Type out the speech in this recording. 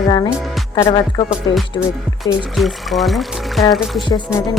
కానీ తర్వాతకి ఒక పేస్ట్ చేసుకోవాలి. తర్వాత ఫిషెస్ని అయితే.